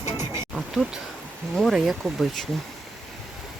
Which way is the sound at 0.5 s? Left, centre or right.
Centre.